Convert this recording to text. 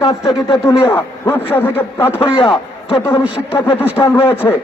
থেকে তেতুলিয়া, রূপসা থেকে পাথরিয়া যতগুলি শিক্ষা প্রতিষ্ঠান রয়েছে।